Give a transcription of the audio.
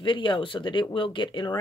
Video so that it will get interactive.